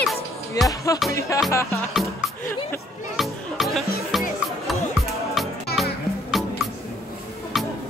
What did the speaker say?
Yeah.